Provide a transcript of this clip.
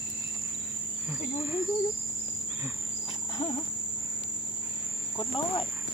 อยู่ อยู่ อยู่ อยู่ กดน้อย